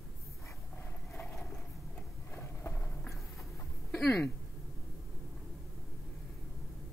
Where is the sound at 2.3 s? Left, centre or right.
Left.